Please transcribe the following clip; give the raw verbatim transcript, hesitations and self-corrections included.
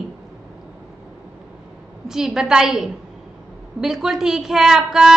जी बताइए। बिल्कुल ठीक है आपका।